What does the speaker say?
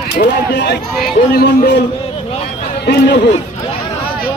Volunteer Roni Mondal, Bindrapur.